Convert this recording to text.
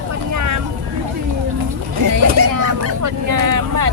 คนงาม คนงาม คนงามบ้าน